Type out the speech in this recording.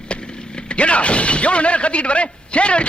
ஏடா எவ்வளவு நேரம் கத்திக்கிட்டு வரேன்? சேர்.